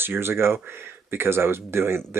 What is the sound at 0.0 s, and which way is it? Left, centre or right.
Speech, right.